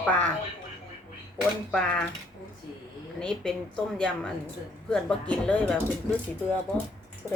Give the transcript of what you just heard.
ปลา ป่นปลา อันนี้เป็นต้มยำอันเพื่อนบ่กินเลยว่าเพิ่นคือสิเบื่อบ่